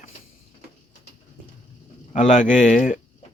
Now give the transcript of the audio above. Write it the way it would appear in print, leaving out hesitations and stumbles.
అలాగే.